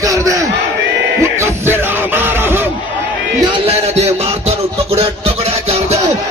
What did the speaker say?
کر دے۔ وقصر اعمارہم، یا اللہ، انہاں دی عمارتاں نوں ٹکڑے ٹکڑے کر دے۔